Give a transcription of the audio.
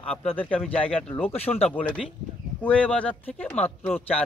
আপনাদেরকে আমি জায়গাটার লোকেশনটা বলে দিই। কুয়ে বাজার থেকে মাত্র 4